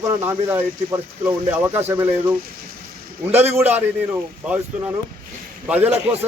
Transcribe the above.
నా మీద ఎట్టి పరిస్థితుల్లో ఉండే అవకాశమే లేదు, ఉండదు కూడా అని నేను భావిస్తున్నాను. ప్రజల కోసం.